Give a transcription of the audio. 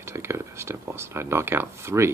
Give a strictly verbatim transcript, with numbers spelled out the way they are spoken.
Take a step loss, and I'd knock out three.